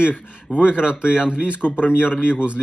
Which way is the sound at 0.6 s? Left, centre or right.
Right.